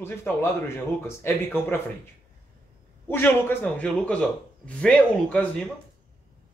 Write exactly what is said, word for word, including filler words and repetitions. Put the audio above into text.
Inclusive tá ao lado do Jean Lucas, é bicão pra frente. O Jean Lucas não. O Jean Lucas, ó, vê o Lucas Lima.